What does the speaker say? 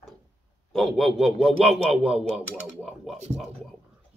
Wow, wow, wow, wow, wow, wow, wow, wow, wow, wow, wow, wow, wow.